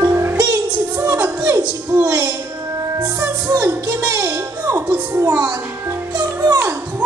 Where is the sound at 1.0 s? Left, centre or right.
Right.